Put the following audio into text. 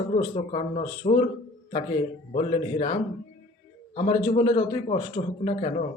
গ্রস্ত কান্নার সুর তাকে বললেন, হে রাম, আমার জীবনে যতই কষ্ট হোক না কেন,